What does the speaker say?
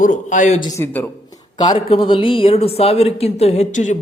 ಅವರು ಆಯೋಜಿಸಿದ್ದರು. ಕಾರ್ಯಕ್ರಮದಲ್ಲಿ 2000ಕ್ಕಿಂತ ಹೆಚ್ಚು.